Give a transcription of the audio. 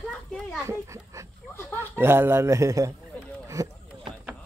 Lên lên đi.